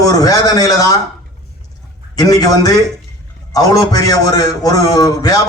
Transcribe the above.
ஒரு வேதனையில தான் இன்னைக்கு வந்து அவ்வளோ பெரிய ஒரு வியாபார.